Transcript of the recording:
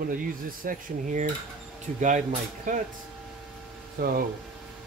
I'm going to use this section here to guide my cuts. So